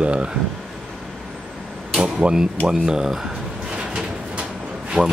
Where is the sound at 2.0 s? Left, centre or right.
Centre.